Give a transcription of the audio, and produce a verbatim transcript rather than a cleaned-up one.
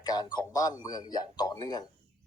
การณ์ของบ้านเมืองอย่างต่อเนื่อง